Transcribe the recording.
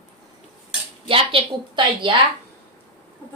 ಯಾಕೆ ಕುಗ್ತಾ ಇದೆಯಾ?